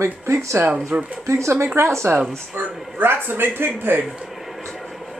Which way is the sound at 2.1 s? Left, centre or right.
Right.